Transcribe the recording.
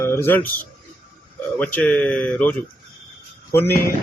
Results వచ్చే రోజు కొన్ని.